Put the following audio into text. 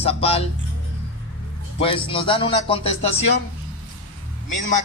Zapal, pues nos dan una contestación misma.